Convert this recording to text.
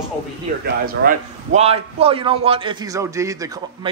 Over here, guys, all right? Why? Well, you know what? If he's OD, the